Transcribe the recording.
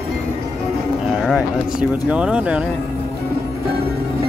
Alright, let's see what's going on down here.